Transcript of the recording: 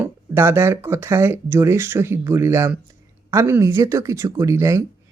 দাদার কথায় জোরের সহিত বলিলাম, আমি নিজে তো কিছু করি নাই।